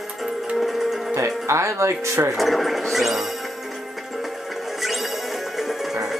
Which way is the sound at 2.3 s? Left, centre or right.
Centre.